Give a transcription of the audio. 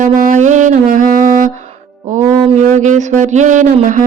రమాయై నమః. ఓం యోగేశ్వర్యై నమః.